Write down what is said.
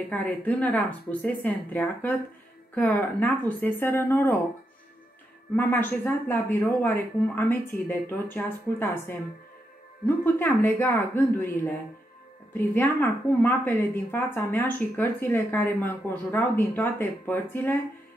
Care tânăra îmi spusese întreagăt că n-avuseseră noroc. M-am așezat la birou oarecum amețit de tot ce ascultasem. Nu puteam lega gândurile. Priveam acum mapele din fața mea și cărțile care mă înconjurau din toate părțile.